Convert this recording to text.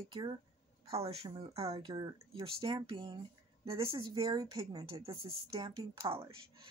Take your polish, your stamping. Now this is very pigmented. This is stamping polish.